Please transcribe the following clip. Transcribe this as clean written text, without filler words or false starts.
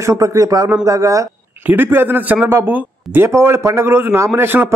ప్రక్రియ ప్రారంభం కాగా టీడీపీ అధినేత చంద్రబాబు దీపావళి పండుగ రోజు నామినేషన్ల.